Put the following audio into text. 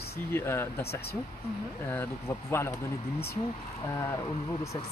Aussi d'insertion. Donc on va pouvoir leur donner des missions au niveau de cette